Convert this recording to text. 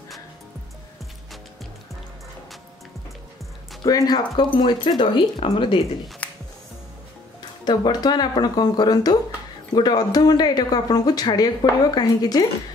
2.5 cup ମୁଁ ଏଥିରେ ଦହି ଆମର ଦେଇଦେଲି। ତ ବର୍ତ୍ତମାନ ଆପଣ କ'ଣ କରନ୍ତୁ, ଗୋଟେ ଅଧଘଣ୍ଟା ଏଇଟାକୁ ଆପଣଙ୍କୁ ଛାଡ଼ିବାକୁ ପଡ଼ିବ, କାହିଁକି ଯେ।